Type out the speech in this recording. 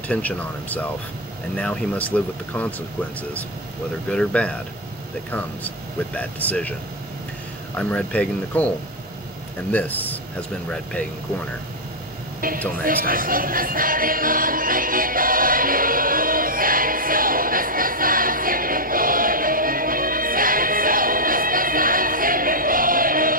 Attention on himself, and now he must live with the consequences, whether good or bad, that comes with that decision. I'm Red Pagan Nicole, and this has been Red Pagan Corner. Until next time.